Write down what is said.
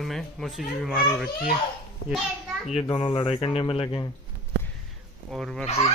में मौसी जी बीमार हो रखी है। ये दोनों लड़ाई करने में लगे हैं और अभी।